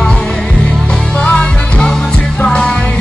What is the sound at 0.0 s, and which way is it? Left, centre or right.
Music, centre.